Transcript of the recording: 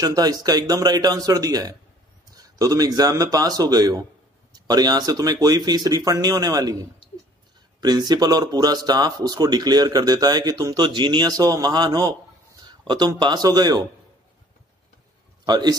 था, इसका एकदम राइट आंसर दिया है, तो तुम एग्जाम में पास हो गए हो और यहां से तुम्हें कोई फीस रिफंड नहीं होने वाली है। प्रिंसिपल और पूरा स्टाफ उसको डिक्लेयर कर देता है कि तुम तो जीनियस हो, महान हो और तुम पास हो गए हो। और इस